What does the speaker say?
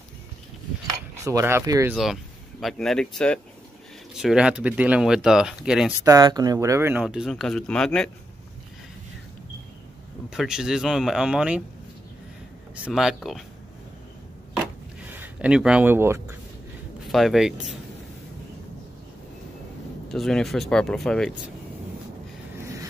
So what I have here is a magnetic set, so you don't have to be dealing with getting stuck on it, whatever. No, this one comes with the magnet. I purchased this one with my own money. It's Matco. Any brand will work. 5/8. Those are your first spark plug, 5/8.